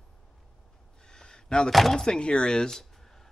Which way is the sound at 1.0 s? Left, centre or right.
Centre.